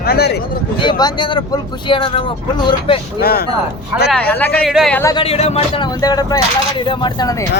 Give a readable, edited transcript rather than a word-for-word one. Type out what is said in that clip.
ಅಣ್ಣ ರೀ, ನೀ ಬಂದೆ ಅಂದ್ರೆ ಫುಲ್ ಖುಷಿ ಅಣ್ಣ, ನಮ್ಮ ಫುಲ್ ಹುರುಪೆ. ಅದ್ರ ಎಲ್ಲಾ ಕಡೆ ವಿಡಿಯೋ ಮಾಡ್ತಾಣ, ಒಂದೇ ಕಡೆ ಎಲ್ಲಾ ಕಡೆ ವಿಡಿಯೋ ಮಾಡ್ತಾಣ ನೀ.